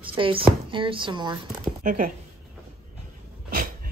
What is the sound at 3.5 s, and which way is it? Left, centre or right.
Dog, right.